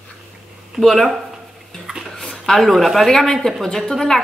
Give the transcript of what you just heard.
Buono. Allora, praticamente il progetto della